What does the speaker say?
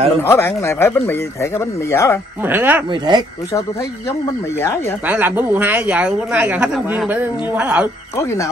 Mình hỏi bạn cái này phải bánh mì thiệt hay bánh mì giả bạn? Mì đó. Mì thiệt. Tại sao tôi thấy giống bánh mì giả vậy? Tại làm bữa mùng 2 giờ, bữa nay gần hết tháng giêng, phải nhiêu phải rồi. Có khi nào.